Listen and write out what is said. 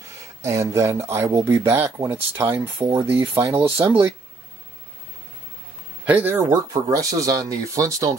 And then I will be back when it's time for the final assembly. Hey there, work progresses on the Flintstone